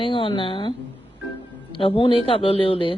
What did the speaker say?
ไม่งอนนะ เดี๋ยวพรุ่งนี้กลับเร็วๆเลย